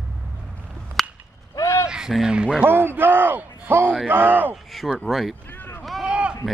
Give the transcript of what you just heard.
Sam Weber. Home down! Home down! Short right.